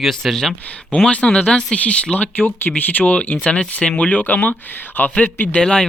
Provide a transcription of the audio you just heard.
Göstereceğim. Bu maçta nedense hiç lag yok gibi, hiç o internet sembolü yok ama hafif bir delay.